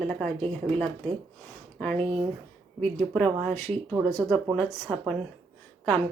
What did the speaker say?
आपल्याला काळजी घ्यावी लागते आणि विद्युत प्रवाहाशी थोडंसं जपूनच आपण काम.